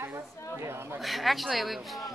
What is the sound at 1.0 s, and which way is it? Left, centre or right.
Speech, centre.